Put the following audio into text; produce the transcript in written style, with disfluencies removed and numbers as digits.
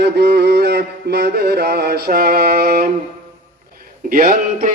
দিয়া মাদ্রাসা। জ্ঞান।